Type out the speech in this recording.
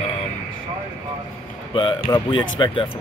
But we expect that from